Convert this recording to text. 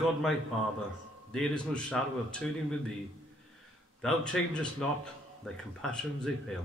God my Father, there is no shadow of turning with thee. Thou changest not, thy compassions they fail.